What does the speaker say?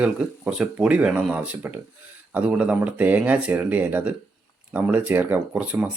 കുറച്ച് പൊടി വേണമെന്ന് ആവശ്യപ്പെട്ട്, അതുകൊണ്ട് നമ്മുടെ തേങ്ങ ചിരണ്ടി അതിന്റെ അത് നമ്മൾ ചേർക്കാം. കുറച്ച്.